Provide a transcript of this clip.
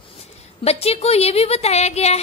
बच्चे को ये भी बताया गया।